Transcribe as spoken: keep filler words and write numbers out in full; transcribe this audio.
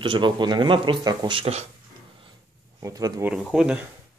Тоже балкона нема, просто окошко. Вот во двор выходит.